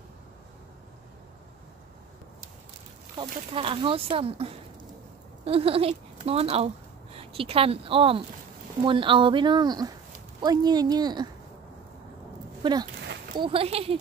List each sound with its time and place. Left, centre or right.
3.2 s speech: right
12.6 s speech: centre